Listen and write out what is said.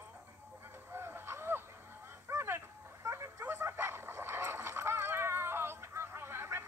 Vernon! Vernon, do something!